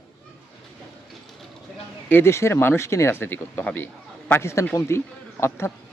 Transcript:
এদেশের মানুষকে নিয়ে রাজনীতি করতে হবে। পাকিস্তানপন্থী অর্থাৎ।